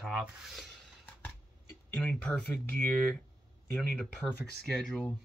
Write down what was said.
Top. You don't need perfect gear. You don't need a perfect schedule.